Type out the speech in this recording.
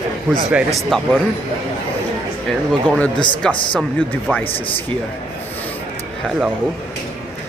Who's very stubborn, and we're gonna discuss some new devices here. Hello.